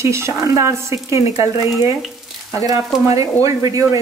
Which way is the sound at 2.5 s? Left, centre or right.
Right.